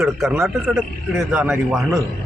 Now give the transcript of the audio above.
कर्नाटककडे जाणारी वाहनं.